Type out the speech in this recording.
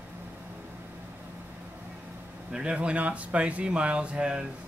They're definitely not spicy. Miles has